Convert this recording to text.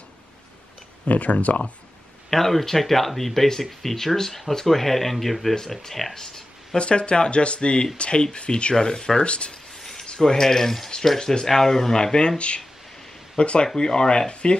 And it turns off. Now that we've checked out the basic features, let's go ahead and give this a test. Let's test out just the tape feature of it first. Let's go ahead and stretch this out over my bench. Looks like we are at